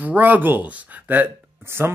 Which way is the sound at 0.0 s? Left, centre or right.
Right.